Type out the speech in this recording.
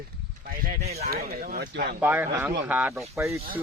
ไปได้หลาย หัวจ้วง ปลายหางขาดออกไปค